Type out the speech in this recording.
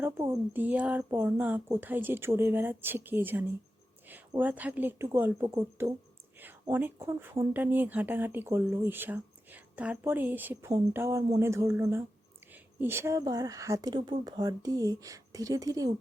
ওপর দিয়া আর পর্ণা কোথায় যে চড়ে বেড়াচ্ছে কে জানে। ওরা থাকলে একটু গল্প করতো। অনেকক্ষণ ফোনটা নিয়ে ঘাঁটাঘাঁটি করলো ঈশা, তারপরে সে ফোনটাও আর মনে ধরল না। ঈশা আবার হাতের উপর ভর দিয়ে ধীরে ধীরে।